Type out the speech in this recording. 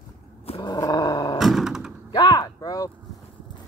God, bro.